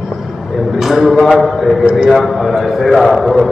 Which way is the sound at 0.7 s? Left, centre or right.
Centre.